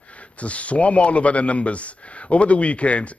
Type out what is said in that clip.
to swarm all over the numbers over the weekend.